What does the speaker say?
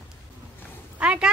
Ai,